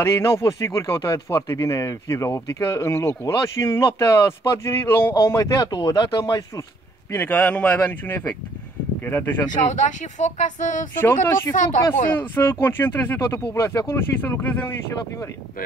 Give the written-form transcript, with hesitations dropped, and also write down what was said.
Dar ei n-au fost siguri că au tăiat foarte bine fibra optică în locul ăla și în noaptea spargerii au mai tăiat-o o dată mai sus. Bine că aia nu mai avea niciun efect, că era deja Și au dat și foc ca să ducă tot și au dat și foc ca satul acolo. Să concentreze toată populația acolo și ei să lucreze în liniște la primărie.